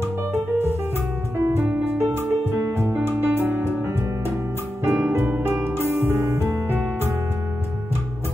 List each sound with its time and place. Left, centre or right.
0.3 s music: right
4.8 s music: right